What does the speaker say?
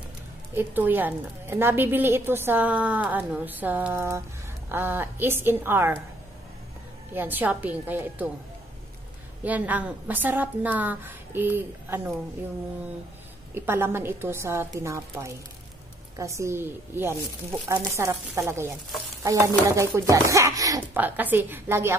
Ito yan. Nabibili ito sa ano, sa S&R. Yan, shopping. Kaya ito. Yan ang masarap na yung ipalaman ito sa tinapay. Kasi yan, masarap talaga yan. Kaya nilagay ko dyan. Kasi lagi